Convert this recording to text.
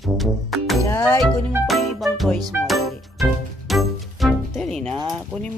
Chay, kunin mo pa yung ibang toys mo. Dali. Dali na. Kunin mo.